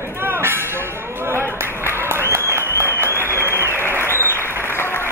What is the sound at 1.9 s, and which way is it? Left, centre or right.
Applause, right.